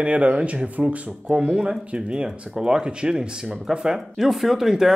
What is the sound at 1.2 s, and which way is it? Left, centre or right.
Speech, centre.